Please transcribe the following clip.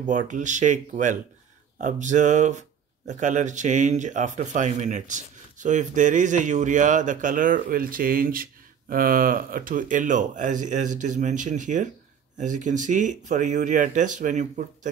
Bottle, shake well. Observe the color change after 5 minutes. So if there is a urea, the color will change to yellow, as it is mentioned here. As you can see, for a urea test, when you put the